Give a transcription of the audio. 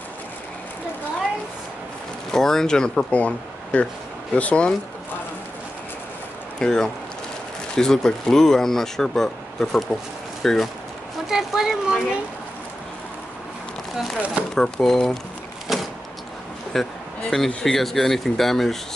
The guards. Orange and a purple one. Here. This one. Here you go. These look like blue, I'm not sure, but they're purple. Here you go. What did I put it, Mommy? Don't throw them. Purple. Yeah. If you guys get anything damaged,